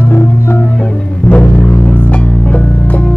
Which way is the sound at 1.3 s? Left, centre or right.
Left.